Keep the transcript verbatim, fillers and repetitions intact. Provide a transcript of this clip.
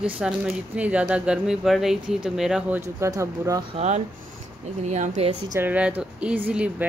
पाकिस्तान में जितनी ज़्यादा गर्मी पड़ रही थी तो मेरा हो चुका था बुरा हाल, लेकिन यहाँ पे ऐसी चल रहा है तो ईज़िली।